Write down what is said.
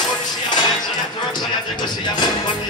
She a wine and a twerk and a jiggle, she a body.